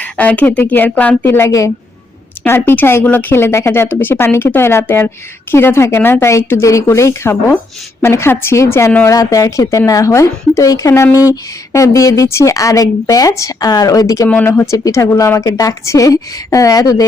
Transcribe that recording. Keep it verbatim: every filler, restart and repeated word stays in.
খেতে কি আর ক্লান্তি লাগে? আর পিঠা এগুলো খেলে দেখা যায় এত বেশি পানি খেতে হয়, রাতে আর খিদা থাকে না, তাই একটু দেরি করেই খাবো, মানে খাচ্ছি যেন রাতে আর খেতে না হয়। তো এখানে আমি দিয়ে দিচ্ছি আরেক ব্যাচ, আর ওইদিকে মনে হচ্ছে পিঠাগুলো আমাকে ডাকছে, এত।